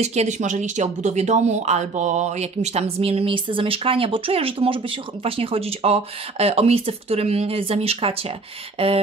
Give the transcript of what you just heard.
Kiedyś marzyliście o budowie domu albo jakimś tam zmianie miejsca zamieszkania, bo czuję, że to może być właśnie chodzić o miejsce, w którym zamieszkacie.